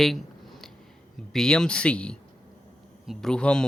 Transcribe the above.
BMC.